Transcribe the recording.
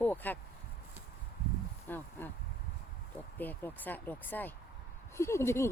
อ้คัก เอา เอา ดอกแตก ดอกสะ ดอกไส้ ดึง